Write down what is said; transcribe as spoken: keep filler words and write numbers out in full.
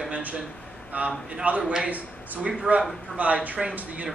I mentioned. Um, in other ways, so we, pro- we provide training to the university.